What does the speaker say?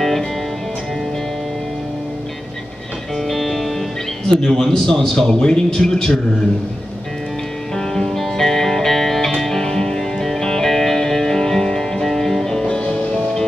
This is a new one. This song's called Waiting to Return.